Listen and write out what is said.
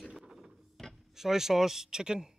Soy sauce chicken.